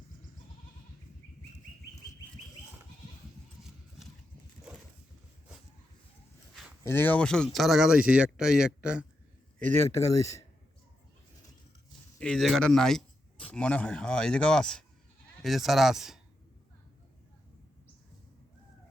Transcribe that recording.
এই জায়গায় অবশ্য চারা গাছাইছে, এই একটা, এই একটা, এই জায়গায় একটা গাছাইছে। এই জায়গাটা নাই মনে হয়। হ্যাঁ, এই জায়গাও আছে, এই যে চারা আছে।